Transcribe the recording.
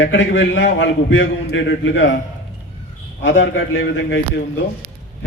ఎక్కడికి వెళ్ళినా వాళ్ళకు ఉపయోగం ఉండేటట్లుగా ఆధార్ కార్డులు ఏ విధంగా అయితే ఉందో.